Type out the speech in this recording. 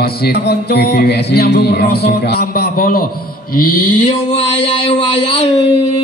Wasit Konco PBWSI nyambung rasa tambah bolo. Iya, wayahe wayahe.